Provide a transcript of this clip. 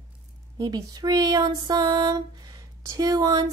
Maybe 3 on some, 2 on